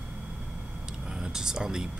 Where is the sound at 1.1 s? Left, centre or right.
Centre.